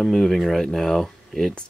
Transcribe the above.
I'm moving right now. It's